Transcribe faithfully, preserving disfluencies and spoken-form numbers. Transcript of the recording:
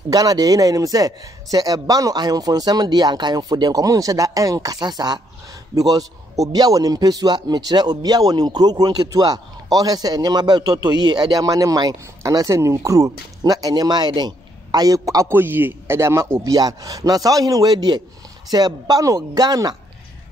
Ghana deɛ, yɛn nyinaa yɛnim sɛ sɛ ɛba no ahemfo nsɛm deɛ, anka ahemfo deɛ nkɔmɔ nhyɛ da ɛnkasa saa, because obia wɔ ne mpɛsua, mekyerɛ obia wɔ ne nkuro kuro nketewa a ɔhwɛ sɛ nneɛma bɛtɔtɔ yie ɛde ama ne man anaasɛ ne nkuro na nneɛma ayɛ den ayɛ akɔ yie ɛde ama obiara. Na saa ɔhene wei deɛ, sɛ ɛba no Ghana.